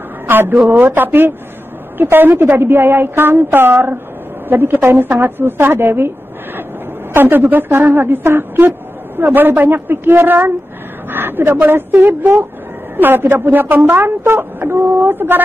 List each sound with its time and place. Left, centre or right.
0.3 s a woman's voice: right